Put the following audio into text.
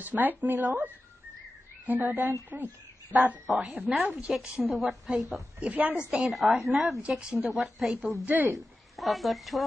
Smoked me life, and I don't drink. But I have no objection to what people, if you understand, I have no objection to what people do. I've got 12.